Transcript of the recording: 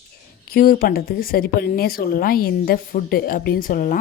Cure பண்ணுறதுக்கு சரி பண்ணினே சொல்லலாம் இந்த ஃபுட்டு அப்படின்னு சொல்லலாம்.